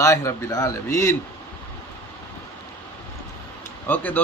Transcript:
रब्बिल आलमीन। ओके।